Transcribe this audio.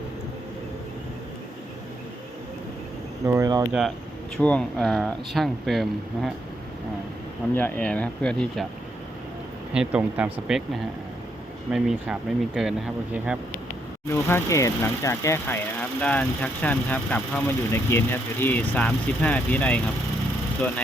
โดยเราจะช่วง ช่างเติมนะฮะ น้ำยาแอร์นะครับ เพื่อที่จะ ให้ตรงตามสเปคนะฮะ ไม่มีขาดไม่มีเกินนะครับ โอเคครับ ดูค่าเกจหลังจากแก้ไขนะครับ ด้าน suction ครับกลับเข้ามาอยู่ในเกณฑ์ครับอยู่ที่ 35 psi ครับ ส่วน